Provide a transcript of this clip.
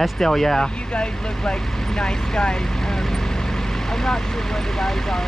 Estelle, yeah. You guys look like nice guys. I'm not sure where the guys are.